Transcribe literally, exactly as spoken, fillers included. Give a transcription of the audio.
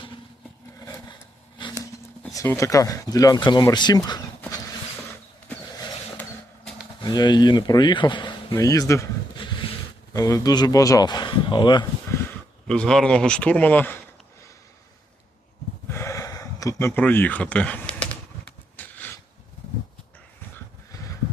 Це отака ділянка номер сім. Я її не проїхав, не їздив, але дуже бажав. Але без гарного штурмана тут не проїхати.